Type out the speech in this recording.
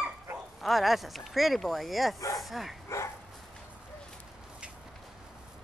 Oh, that's just a pretty boy. Yes, sir.